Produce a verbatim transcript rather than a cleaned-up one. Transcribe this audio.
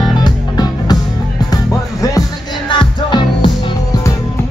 But then again, I don't.